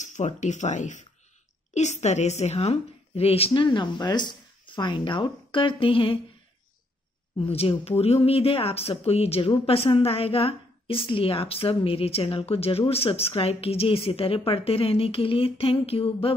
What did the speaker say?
45। इस तरह से हम rational numbers find out करते हैं। मुझे पूरी उम्मीद है आप सबको ये ज़रूर पसंद आएगा, इसलिए आप सब मेरे चैनल को ज़रूर सब्सक्राइब कीजिए इसी तरह पढ़ते रहने के लिए। Thank you, bye.